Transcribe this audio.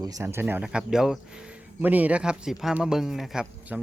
อีสาน Channel นะครับเดี๋ยว มื้อนี้นะครับสิพามาเบิ่งนะครับสำ